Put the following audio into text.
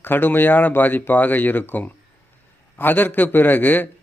கடுமையான பாதிப்பாக இருக்கும். அதற்கு பிறகு.